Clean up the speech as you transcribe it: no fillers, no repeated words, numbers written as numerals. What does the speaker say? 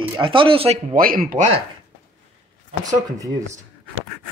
I thought it was like white and black. I'm so confused.